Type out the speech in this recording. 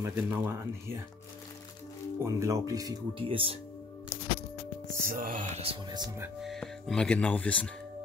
Mal genauer an hier. Unglaublich, wie gut die ist. So, das wollen wir jetzt nochmal genau wissen.